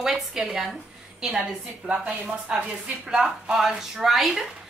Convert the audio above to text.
Wet scallion in the Ziploc, and you must have your Ziploc all dried.